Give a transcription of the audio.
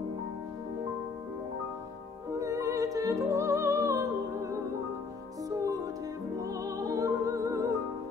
Nuit étoile, sous tes voiles.